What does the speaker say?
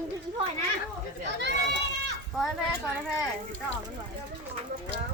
อีพ่อยนะ ซอยแม่ซอยแม่เจ้าออกมันหน่อย